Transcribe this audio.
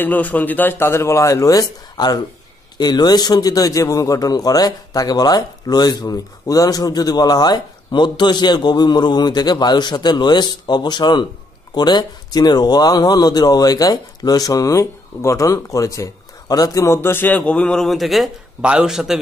যেগুলো সঞ্চিত হয় তাদের বলা হয় লোয়েস, আর এই লোয়েস সঞ্চিত হয়ে যে ভূমি গঠন করে তাকে বলা হয় লোয়েস ভূমি। উদাহরণস্বরূপ যদি বলা হয়, মধ্য এশিয়ার গভীর মরুভূমি থেকে বায়ুর সাথে লোয়েস অপসারণ করে চীনের হোয়াংহো নদীর অববাহিকায় লোয়েস সমভূমি গঠন করেছে। অর্থাৎ কি মধ্য এশিয়ার গভীর মরুভূমি থেকে বায়ুর সাথে